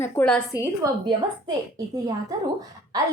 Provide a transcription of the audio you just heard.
ಕೊಳ ಸೇರುವ ವ್ಯವಸ್ಥೆ ಇದೆಯಾದರೂ.